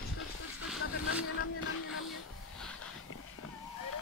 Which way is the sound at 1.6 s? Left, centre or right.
Left.